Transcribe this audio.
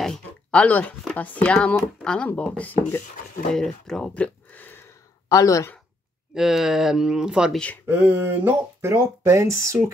Allora, passiamo all'unboxing vero e proprio. Allora, forbici. No, però penso.